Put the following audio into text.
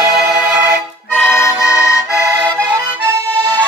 (no speech)